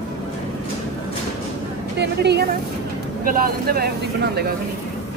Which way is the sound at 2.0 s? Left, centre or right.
Right.